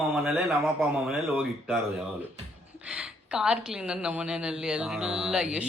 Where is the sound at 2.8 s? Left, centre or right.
Centre.